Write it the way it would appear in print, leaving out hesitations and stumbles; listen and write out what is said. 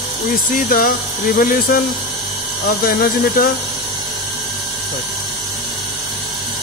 We see the revolution of the energy meter.